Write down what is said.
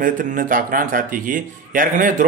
எதிர்த்து நின்று தாக்குறான் சாத்தியகி. ஏற்கனவே.